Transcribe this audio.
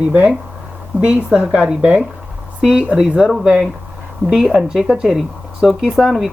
Bank, B ಸಹಕಾರಿ bank, C reserve bank, D ಅಂಚೆ ಕಚೇರಿ. ಸೊ ಕಿಸಾನ್.